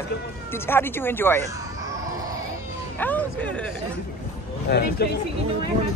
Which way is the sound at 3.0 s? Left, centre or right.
Centre.